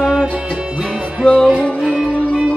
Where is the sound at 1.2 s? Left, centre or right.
Left.